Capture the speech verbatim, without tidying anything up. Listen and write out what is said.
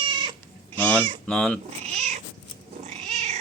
นอน นอน